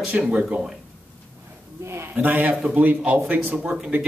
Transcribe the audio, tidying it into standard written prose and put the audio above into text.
We're going. And I have to believe all things are working together.